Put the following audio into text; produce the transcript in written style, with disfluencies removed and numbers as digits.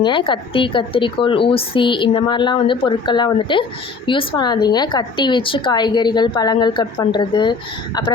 கத்தி, கத்திரிக்கோல், ஊசி இந்த மாதிரிலாம் வந்து பொருட்கள்லாம் வந்துட்டு யூஸ் பண்ணாதீங்க. கத்தி வச்சு காய்கறிகள், பழங்கள் கட் பண்ணுறது, அப்புறம்.